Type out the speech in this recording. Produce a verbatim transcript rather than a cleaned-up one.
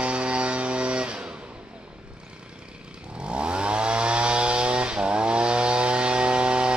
(no speech)